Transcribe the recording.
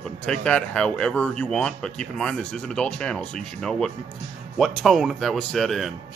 Take that however you want, but keep in mind this is an adult channel, so you should know what tone that was said in.